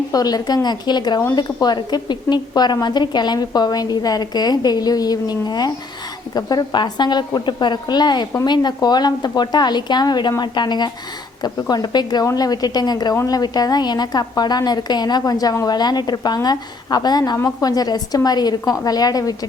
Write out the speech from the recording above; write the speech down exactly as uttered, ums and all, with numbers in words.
ஃப்ளோரில் இருக்குங்க. கீழே கிரவுண்டுக்கு போகிறதுக்கு பிக்னிக் போகிற மாதிரி கிளம்பி போக வேண்டியதாக இருக்குது டெய்லியும் ஈவினிங்கு. அதுக்கப்புறம் பசங்களை கூப்பிட்டு போகிறக்குள்ள எப்போவுமே இந்த கோலத்தை போட்டால் அழிக்காமல் விட மாட்டானுங்க. அதுக்கப்புறம் கொண்டு போய் கிரவுண்டில் விட்டுட்டேங்க. கிரவுண்டில் விட்டால் தான் எனக்கு அப்பாடான்னு இருக்கும். ஏன்னா கொஞ்சம் அவங்க விளையாண்டுட்டு இருப்பாங்க. அப்போ தான் நமக்கு கொஞ்சம் ரெஸ்ட்டு மாதிரி இருக்கும் விளையாட விட்டுட்டு.